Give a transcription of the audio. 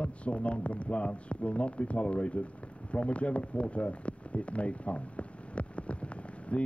Or non-compliance will not be tolerated from whichever quarter it may come. The